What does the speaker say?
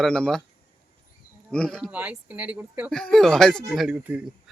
என்னம்மா? வாய்ஸ் பின்னாடி கொடுத்துருவோம். வாய்ஸ் பின்னாடி கொடுத்து.